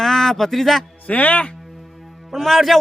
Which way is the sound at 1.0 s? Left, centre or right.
Left.